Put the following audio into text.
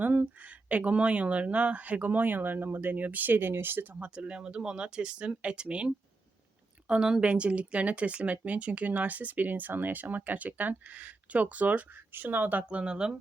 Egemonyalarına, hegemonyalarına mı deniyor? Bir şey deniyor işte, tam hatırlayamadım. Ona teslim etmeyin. Onun bencilliklerine teslim etmeyin. Çünkü narsist bir insanla yaşamak gerçekten çok zor. Şuna odaklanalım.